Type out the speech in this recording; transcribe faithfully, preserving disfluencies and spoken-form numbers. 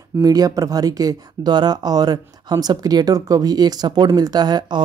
Media प्रभारी के द्वारा, और हम सब क्रिएटर को भी एक सपोर्ट मिलता है। और।